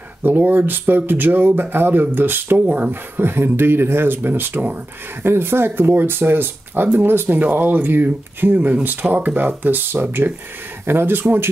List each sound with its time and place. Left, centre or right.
0.2 s speech: right